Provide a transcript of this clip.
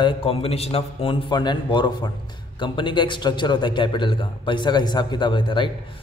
Combination of own fund and borrow fund. Company का एक structure होता है कैपिटल का, पैसा का हिसाब किताब रहता है, राइट।